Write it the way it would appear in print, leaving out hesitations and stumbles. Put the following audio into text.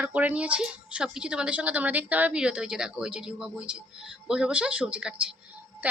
করে নিয়েছি সব কিছু তোমাদের সঙ্গে, তোমরা দেখতে পারবে ভিডিওতে। ওই যে দেখো, ওই যে রিউবাবু ওই যে বসে বসে সবজি কাটছে। তো।